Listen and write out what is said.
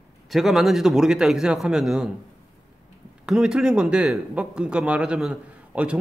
제가 맞는지도 모르겠다 이렇게 생각하면은 그놈이 틀린 건데 막 그러니까 말하자면.